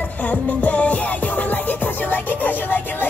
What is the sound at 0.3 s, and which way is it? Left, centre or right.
Music, left.